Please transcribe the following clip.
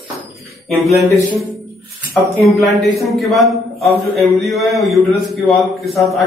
Implantation. अब implantation के बाद अब जो एम्ब्रियो है वो यूटेरस की वाल के साथ।